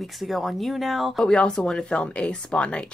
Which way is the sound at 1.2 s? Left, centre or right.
Centre.